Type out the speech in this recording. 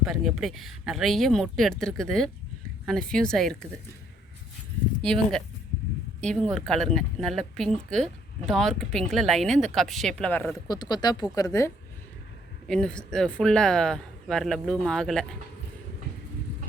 பாருங்கள் எப்படி நிறைய மொட்டு எடுத்துருக்குது, ஆனால் ஃப்யூஸ் ஆகிருக்குது. இவங்க ஒரு கலருங்க, நல்ல பிங்க்கு, டார்க் பிங்க்கில் லைனு, இந்த கப் ஷேப்பில் வர்றது, கொத்து கொத்தாக பூக்கிறது. இன்னும் ஃபுல்லாக வரல, ப்ளூம் ஆகலை.